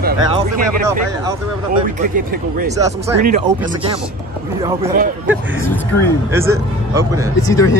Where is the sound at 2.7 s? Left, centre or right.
Centre.